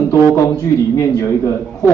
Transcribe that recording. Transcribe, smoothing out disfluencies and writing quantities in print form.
多工具里面有一个扩。